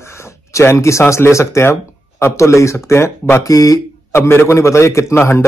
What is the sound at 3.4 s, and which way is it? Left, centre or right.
Speech, left.